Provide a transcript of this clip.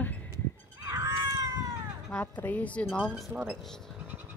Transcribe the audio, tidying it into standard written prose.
Matriz de Nova Floresta.